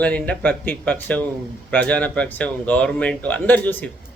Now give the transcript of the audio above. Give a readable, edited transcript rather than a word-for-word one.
నిండా ప్రతి పక్షం, ప్రజాన పక్షం, గవర్నమెంట్ అందరు చూసిర్రు.